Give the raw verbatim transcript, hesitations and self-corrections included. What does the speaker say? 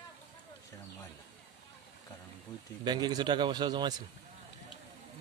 সেরকম হয় না, কারণ বইতে ব্যাংকে কিছু টাকা পয়সা জমাইছেন?